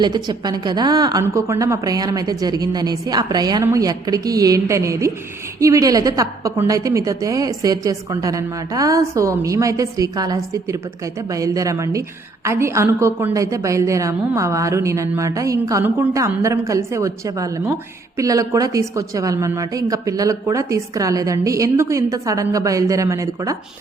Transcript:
అయితే చెప్పాను కదా, అనుకోకుండా మా ప్రయాణం అయితే జరిగిందనేసి. ఆ ప్రయాణము ఎక్కడికి ఏంటనేది ఈ వీడియోలో అయితే తప్పకుండా అయితే మీతో అయితే షేర్ చేసుకుంటానమాట. సో మేమైతే శ్రీకాళహస్తి తిరుపతికి అయితే బయలుదేరామండి. అది అనుకోకుండా అయితే బయలుదేరాము మా వారు నేననమాట. ఇంకా అనుకుంటే అందరం కలిసే వచ్చేవాళ్ళము, పిల్లలకు కూడా తీసుకొచ్చేవాళ్ళం అనమాట. ఇంకా పిల్లలకు కూడా తీసుకురాలేదండి. ఎందుకు ఇంత సడన్గా బయలుదేరామనేది కూడా